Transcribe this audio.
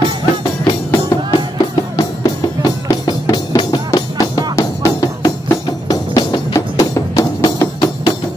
(no speech)